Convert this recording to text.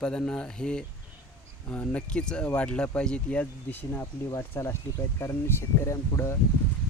उत्पादन हे नक्कीच वाढलं पाहिजेत, याच दिशेनं आपली वाटचाल असली पाहिजे, कारण शेतकऱ्यांपुढं.